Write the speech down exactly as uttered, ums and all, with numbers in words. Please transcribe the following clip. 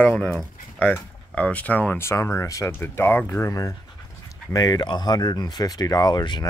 I don't know. I, I was telling Summer, I said the dog groomer made a hundred and fifty dollars an